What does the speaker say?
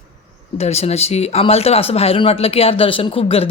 दर्शनाची आम्हाला तर असं बाहेरून वाटलं की यार, दर्शन खूप गर्दी.